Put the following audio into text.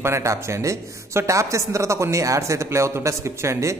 పైన ట్యాప్ చేయండి. So tap చేసిన తర్వాత కొన్ని యాడ్స్ అయితే ప్లే అవుతుంటే స్కిప్ చేయండి.